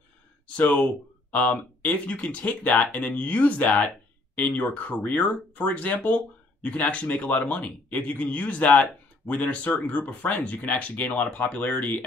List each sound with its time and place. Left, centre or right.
0.6 s speech: left